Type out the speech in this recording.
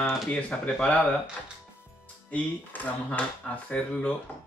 Pieza preparada y vamos a hacerlo.